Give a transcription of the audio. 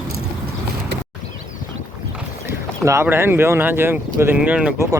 તો આપણે હે ને બેઉન હાંજે એમ બધી નિર્ણય ભૂકો.